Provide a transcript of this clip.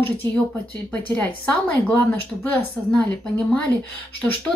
Можете ее потерять. Самое главное, чтобы вы осознали, понимали, что что